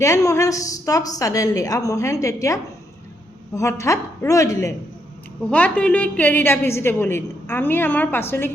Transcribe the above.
Then Mohen stopped suddenly. আৰু মহেন তেতিয়া হঠাৎ ৰৈ দিলে। What will we carry the vegetable in? আমি আমাৰ পাচলি।